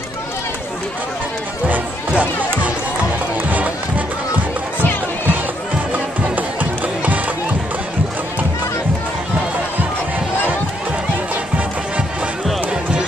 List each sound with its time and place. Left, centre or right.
1.7 s music: right
6.3 s music: right